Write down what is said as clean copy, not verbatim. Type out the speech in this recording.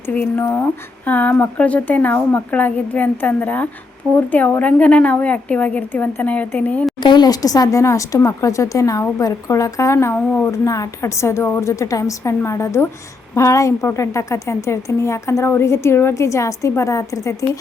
ಇನ್ನು ಮಕ್ಕಳ ಜೊತೆ ನಾವು ಮಕ್ಕಳಾಗಿದ್ವಿ ಅಂತಂದ್ರೆ ಪೂರ್ತಿ ಅವ್ರಂಗನ ನಾವು ಆ್ಯಕ್ಟಿವ್ ಆಗಿರ್ತೀವಿ ಅಂತಲೇ ಹೇಳ್ತೀನಿ. ಕೈಲಿ ಎಷ್ಟು ಸಾಧ್ಯನೋ ಅಷ್ಟು ಮಕ್ಕಳ ಜೊತೆ ನಾವು ಬರ್ಕೊಳಕ್ಕೆ, ನಾವು ಅವ್ರನ್ನ ಆಟ ಆಡ್ಸೋದು, ಅವ್ರ ಜೊತೆ ಟೈಮ್ ಸ್ಪೆಂಡ್ ಮಾಡೋದು ಭಾಳ ಇಂಪಾರ್ಟೆಂಟ್ ಆಕತಿ ಅಂತ ಹೇಳ್ತೀನಿ. ಯಾಕಂದ್ರೆ ಅವರಿಗೆ ತಿಳುವಳಿಕೆ ಜಾಸ್ತಿ ಬರತ್ತಿರ್ತೈತಿ.